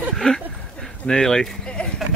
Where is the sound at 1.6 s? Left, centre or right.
Centre.